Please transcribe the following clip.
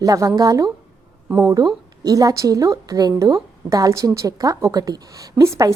లవంగాలు 3, ఇలాచీలు 2, దాల్చిన చెక్క 1. మీ స్పైసీ.